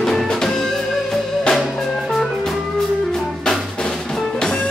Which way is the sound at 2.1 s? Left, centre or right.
Centre.